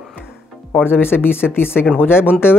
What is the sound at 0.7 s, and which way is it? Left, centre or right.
Speech, left.